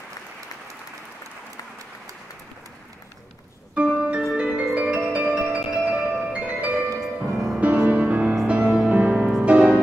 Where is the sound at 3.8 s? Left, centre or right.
Centre.